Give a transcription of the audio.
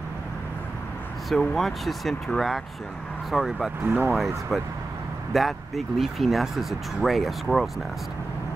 So watch this interaction. Sorry about the noise, but that big leafy nest is a dray, a squirrel's nest.